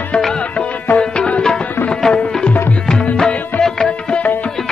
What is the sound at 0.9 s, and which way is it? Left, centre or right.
Tabla, centre.